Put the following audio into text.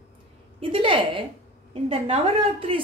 இதில் இந்த நவராத்திரி.